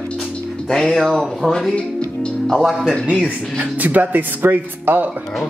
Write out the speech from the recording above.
Damn, honey. I like them knees. Too bad they scraped up.